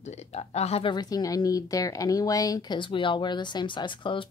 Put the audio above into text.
I'll have everything I need there anyway, because we all wear the same size clothes.